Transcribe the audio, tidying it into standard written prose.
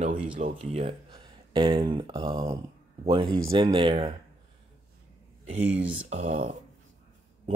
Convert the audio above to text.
Know he's Loki yet. And when he's in there, he's